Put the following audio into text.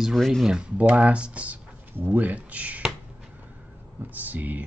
Radiant Blasts, which, let's see,